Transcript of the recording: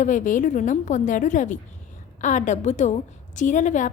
20,000 రుణం పొందాడు రవి. ఆ డబ్బుతో చీరల